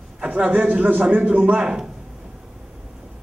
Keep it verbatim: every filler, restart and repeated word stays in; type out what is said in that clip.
Através de lançamento no mar.